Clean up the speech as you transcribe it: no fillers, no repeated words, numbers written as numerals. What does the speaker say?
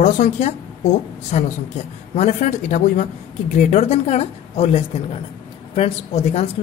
ବଡ଼ ସଂଖ୍ୟା ଓ ସାନ ସଂଖ୍ୟା। ମାନେ ଫ୍ରେଣ୍ଡସ୍, ଇଟା ବୁଝମା କି ଗ୍ରେଟର ଦେନ୍ କାଣା ଆଉ ଲେସ୍ ଦେନ୍ କାଣା। ଫ୍ରେଣ୍ଡସ୍, ଅଧିକାଂଶ।